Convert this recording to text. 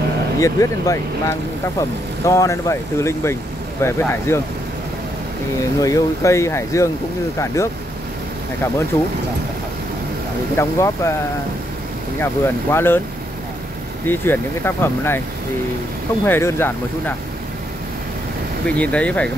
Nhiệt huyết đến vậy, mang tác phẩm to đến vậy từ Ninh Bình về với Hải Dương. Thì người yêu cây Hải Dương cũng như cả nước phải cảm ơn chú vì cái đóng góp của nhà vườn quá lớn. Di chuyển những cái tác phẩm này thì không hề đơn giản một chút nào. Quý vị nhìn thấy phải.